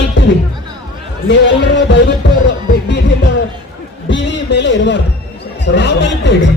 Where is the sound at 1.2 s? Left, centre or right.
Left.